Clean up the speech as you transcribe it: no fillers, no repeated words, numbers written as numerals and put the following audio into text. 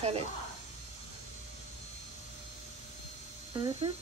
Cut it.